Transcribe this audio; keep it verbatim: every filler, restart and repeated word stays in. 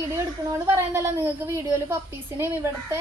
Video എടുക്കണോണ്ട് പറയുന്നല്ല, നിങ്ങൾക്ക് വീഡിയോയിൽ പപ്പീസിനെയും ഇവിടുത്തെ.